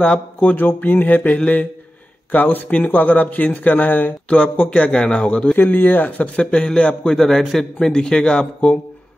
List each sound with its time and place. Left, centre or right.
0.0 s mantra: left
2.3 s speech: left
4.3 s a man's voice: centre
5.6 s a man's voice: left